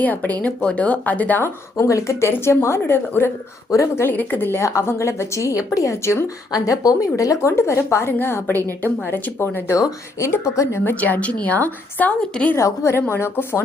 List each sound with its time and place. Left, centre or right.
0.0 s a woman's voice: left
1.7 s a woman's voice: left
3.7 s a woman's voice: left
4.0 s a woman's voice: left
6.5 s a woman's voice: left
12.5 s a woman's voice: left